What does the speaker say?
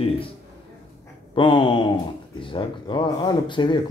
Isso. Pronto. Já, olha pra você ver.